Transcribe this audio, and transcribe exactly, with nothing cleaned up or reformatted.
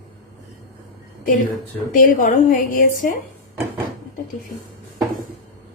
তেল হচ্ছে? তেল গরম হয়ে গিয়েছে। একটা টিফিন।